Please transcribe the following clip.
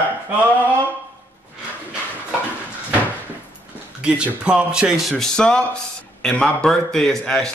Get your Pumpchaser socks. And my birthday is actually